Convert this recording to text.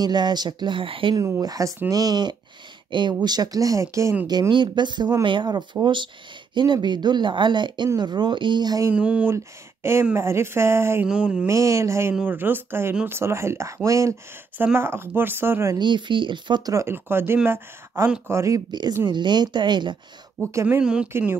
شكلها حلو حسناء وشكلها كان جميل، بس هو ما يعرفهاش. هنا بيدل على ان الرائي هينول معرفة، هينول مال، هينول رزق، هينول صلاح الأحوال، سماع أخبار سارة ليه في الفترة القادمة عن قريب بإذن الله تعالى. وكمان ممكن.